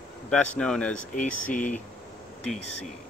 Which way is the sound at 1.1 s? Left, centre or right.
Left.